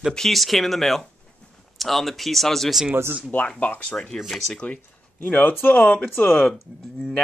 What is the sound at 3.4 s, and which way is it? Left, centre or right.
Speech, centre.